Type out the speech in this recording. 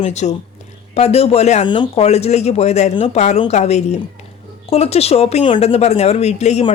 ശ്രമിച്ചു. പതിവ് പോലെ അന്നും കോളേജിലേക്ക് പോയതായിരുന്നു പാറുവും കാവേരിയും. കുറച്ച് ഷോപ്പിംഗ് ഉണ്ടെന്ന് പറഞ്ഞ് അവർ വീട്ടിലേക്ക്.